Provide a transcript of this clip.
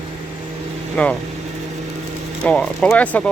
Ну. О, колеса.